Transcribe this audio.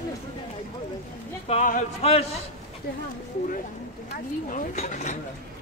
Spar 50. Det har.